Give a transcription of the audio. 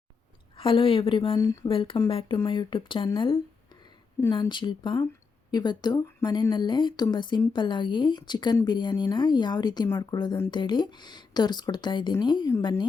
Hello everyone, welcome back to my YouTube channel. ನಾನು ಶಿಲ್ಪಾ. ಇವತ್ತು ಮನೆಯಲ್ಲೇ ತುಂಬ ಸಿಂಪಲ್ಲಾಗಿ ಚಿಕನ್ ಬಿರಿಯಾನಿನ ಯಾವ ರೀತಿ ಮಾಡ್ಕೊಳ್ಳೋದು ಅಂತೇಳಿ ತೋರಿಸ್ಕೊಡ್ತಾ ಇದ್ದೀನಿ, ಬನ್ನಿ.